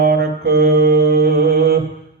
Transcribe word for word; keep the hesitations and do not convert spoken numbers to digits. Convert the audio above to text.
Nanak.